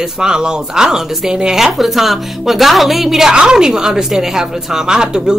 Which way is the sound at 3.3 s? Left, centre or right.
Centre.